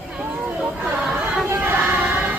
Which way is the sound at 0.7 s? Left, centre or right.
Right.